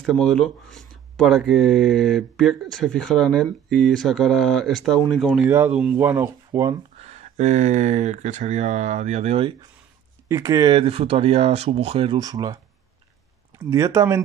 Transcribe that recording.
Este modelo para que Pieck se fijara en él y sacara esta única unidad, un one of one, que sería a día de hoy, y que disfrutaría su mujer Úrsula. Directamente.